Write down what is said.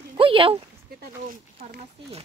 Kuyaw. Hospital o pharmacy.